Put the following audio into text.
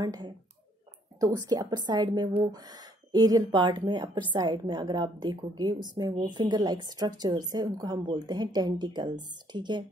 है तो उसके अपर साइड में वो एरियल पार्ट में अपर साइड में अगर आप देखोगे उसमें वो finger like structures है, उनको हम बोलते हैं टेंटिकल्स, ठीक है।